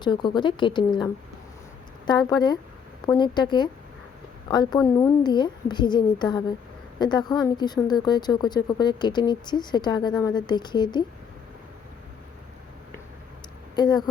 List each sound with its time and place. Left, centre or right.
0.0 s speech: centre
13.7 s speech: centre